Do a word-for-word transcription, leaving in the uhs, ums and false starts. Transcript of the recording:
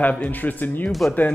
Have interest in you, but then